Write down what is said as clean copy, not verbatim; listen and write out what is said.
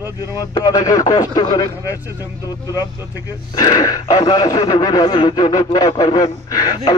মধ্যে অনেকে কষ্ট করে এখানে এসেছেন দূর দূরান্ত থেকে, আপনারা শুধু জন্য দোয়া করবেন।